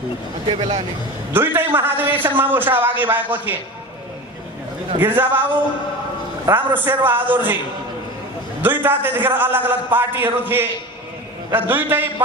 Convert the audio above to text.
त्यो बेला अनि दुईटै महाधिवेशनमा म सहभागी भएको थिएँ। गिर्जाबाबु, राम्रो शेरबहादुरजी, दुईटा त्यतिखेर अलग अलग पार्टीहरू थिए र दुईटै।